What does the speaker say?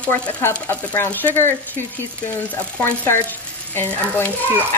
1/4 a cup of the brown sugar, 2 teaspoons of cornstarch, and I'm going to